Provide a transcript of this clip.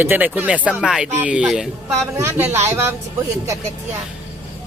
เป็นจังไดคุณแม่สำบายดี ว่ามันงานหลายๆ ว่ามันสิบ่เห็นกันจักเที่ย